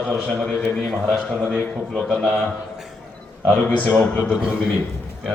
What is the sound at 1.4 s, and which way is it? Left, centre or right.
Speech, left.